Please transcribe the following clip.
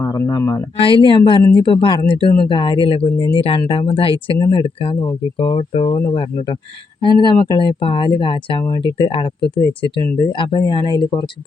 മറന്നമ്മാന്ന്. അതിൽ ഞാൻ പറഞ്ഞിപ്പോൾ പറഞ്ഞിട്ടൊന്നും കാര്യമില്ല കുഞ്ഞഞ്ഞ്, രണ്ടാമത് അയച്ചങ്ങന്ന് എടുക്കാൻ നോക്കിക്കോട്ടോ എന്ന് പറഞ്ഞു കേട്ടോ. അങ്ങനെ മക്കളെ പാല് കാച്ചാൻ വേണ്ടിയിട്ട് അടുപ്പത്ത് വെച്ചിട്ടുണ്ട്. അപ്പം ഞാനതിൽ കുറച്ച്.